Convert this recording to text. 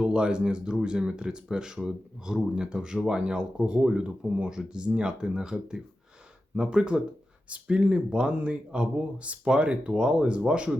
Лазні з друзями 31 грудня та вживання алкоголю допоможуть зняти негатив. Наприклад, спільний банний або спа-ритуали з вашою.